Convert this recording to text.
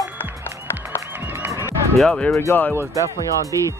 Yep, here we go. It was definitely on D.